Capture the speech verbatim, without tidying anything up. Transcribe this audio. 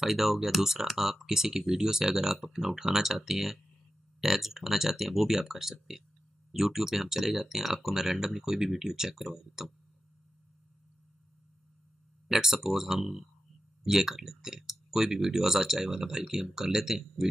फ़ायदा हो गया। दूसरा, आप किसी की वीडियो से अगर आप अपना उठाना चाहते हैं, टैग्स उठाना चाहते हैं, वो भी आप कर सकते हैं। यूट्यूब पे हम चले जाते हैं, आपको मैं रैंडमली कोई भी वीडियो चेक करवा देता हूँ। Let suppose हम ये कर लेते हैं, कोई भी वीडियो आज़ाद चाय वाला भाई की हम कर लेते हैं।